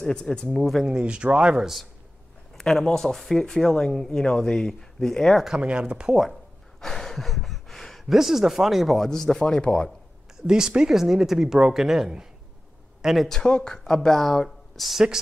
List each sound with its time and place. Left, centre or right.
0.0 s speech: centre
0.8 s speech: right
1.6 s speech: centre
2.5 s speech: centre
5.6 s speech: right
6.8 s gasp: centre
8.1 s speech: centre
10.4 s speech: centre
13.3 s speech: centre
14.9 s speech: centre